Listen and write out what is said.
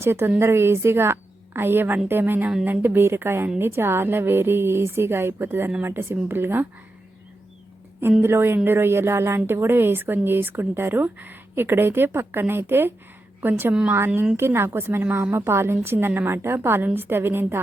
తొందరగా ఈజీగా అయ్యే వంట ఏమైనా ఉందంటే బీరకాయ అండి. చాలా వెరీ ఈజీగా అయిపోతుంది అన్నమాట, సింపుల్గా. ఇందులో ఎండు రొయ్యలు అలాంటివి కూడా వేసుకొని చేసుకుంటారు. ఇక్కడైతే పక్కనైతే కొంచెం మార్నింగ్కి నా కోసమని మా అమ్మ పాలుంచిందన్నమాట. పాలుంచితే అవి నేను.